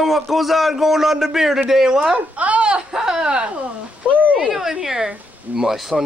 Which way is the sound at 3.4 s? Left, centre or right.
Right.